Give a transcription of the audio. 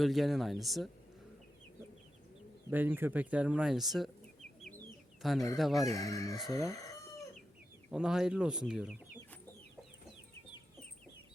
Gölgenin aynısı. Benim köpeklerimin aynısı Taner'de var yani bundan sonra. Ona hayırlı olsun diyorum.